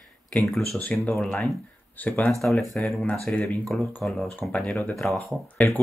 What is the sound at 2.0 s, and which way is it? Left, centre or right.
Speech, left.